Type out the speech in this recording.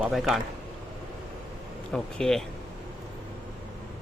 ไปก่อน โอเค